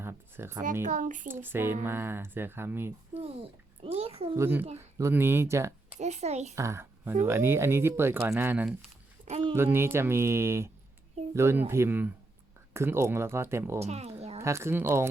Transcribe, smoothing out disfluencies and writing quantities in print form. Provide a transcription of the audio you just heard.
ครับ เสือคามีด กองสี เซมาเสือคามีด นี่คือ รุ่น มีดนะ รุ่นนี้จะ จะสวย อ่ะมาดูอันนี้ที่เปิดก่อนหน้านั้น รุ่นนี้จะมีรุ่นพิมพ์ครึ่งองค์แล้วก็เต็มองค์ ใช่เหรอ ถ้าครึ่งองค์